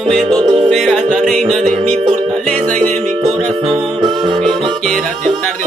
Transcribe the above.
Prometo, tú serás la reina de mi fortaleza y de mi corazón. Que no quieras ya tarde.